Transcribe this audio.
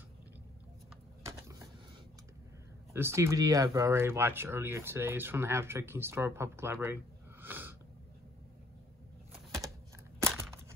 This DVD I've already watched earlier today is from the Half King Store Public Library.